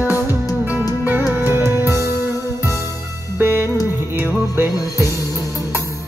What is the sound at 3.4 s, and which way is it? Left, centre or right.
Music, right.